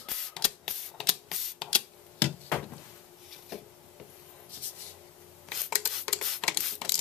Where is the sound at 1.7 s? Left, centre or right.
Left.